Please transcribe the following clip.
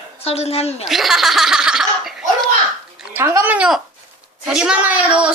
31명. 잠깐만요. 우리만 해도.